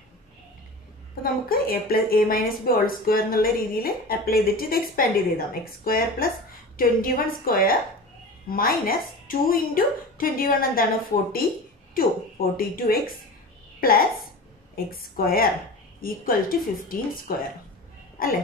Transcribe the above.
അപ്പോൾ നമുക്ക് a plus a minus b whole square എന്നുള്ള രീതിയിൽ അപ്ലൈ ചെയ്തിട്ട് ഇത് എക്സ്പാൻഡ് ചെയ്ത് എഴുതാം. X square plus 21 square minus 2 into 21 എന്താണ്? 42. 42 x plus x square equal to 15 square, അല്ലേ?